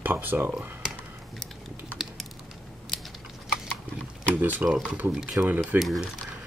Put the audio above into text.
Pops out. You do this without completely killing the figure.